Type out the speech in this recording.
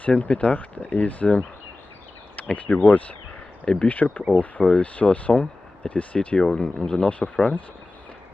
Saint Mitard is actually was a bishop of Soissons, it is a city on the north of France.